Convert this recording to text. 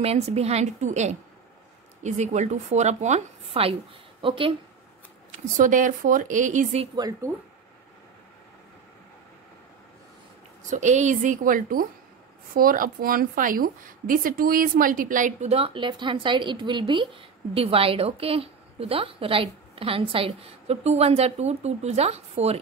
Remains behind 2a is equal to 4 upon 5. Okay, so therefore a is equal to, 4 upon 5. This 2 is multiplied to the left hand side, it will be divide, okay, to the right hand side. So 2 1s are 2, 2 2s are 4.